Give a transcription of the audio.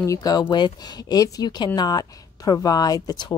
You go with if you cannot provide the toy.